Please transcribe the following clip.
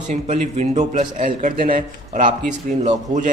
Simply window plus L कर देना है और आपकी स्क्रीन लॉक हो जाएगी।